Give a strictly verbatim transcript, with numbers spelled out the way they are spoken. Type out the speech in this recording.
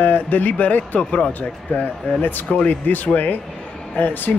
Uh, the Liberetto project, uh, uh, let's call it this way, uh, seems